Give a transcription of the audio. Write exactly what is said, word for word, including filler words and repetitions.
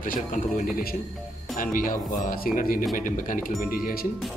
Pressure control ventilation, and we have uh, synchronous intermittent mechanical ventilation.